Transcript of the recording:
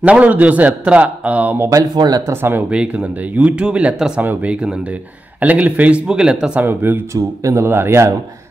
നമ്മളൊരു ദിവസം എത്ര മൊബൈൽ ഫോണിൽ എത്ര സമയം ഉപയോഗിക്കുന്നുണ്ട്, യൂട്യൂബിൽ എത്ര സമയം ഉപയോഗിക്കുന്നുണ്ട്, അല്ലെങ്കിൽ ഫേസ്ബുക്കിൽ എത്ര സമയം ഉപയോഗിച്ചു എന്നുള്ളത് അറിയാനും.